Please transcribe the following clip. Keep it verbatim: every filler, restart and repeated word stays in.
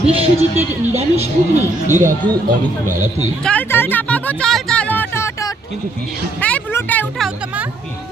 বিশ্বজিতের নিরামিষ ঘুগনি। এর আগেও অনেক মেলাতে চল চল চাপাবো, চল চল, ওট ওট ওট। কিন্তু বিশ্ব এই ব্লুটাই উঠাও তোমা।